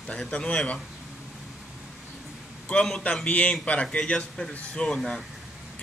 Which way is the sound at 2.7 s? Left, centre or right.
Centre.